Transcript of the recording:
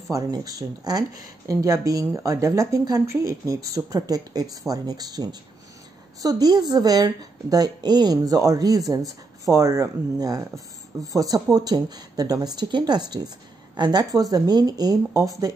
Foreign exchange, and India being a developing country, it needs to protect its foreign exchange. So these were the aims or reasons for supporting the domestic industries, and that was the main aim of the